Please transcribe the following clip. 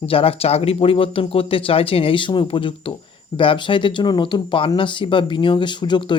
যারা চাকরি পরিবর্তন করতে চাইছেন, এই সময় উপযুক্ত। ব্যবসায়ীদের জন্য নতুন পার্টনারশিপ বা বিনিয়োগের সুযোগ তৈরি।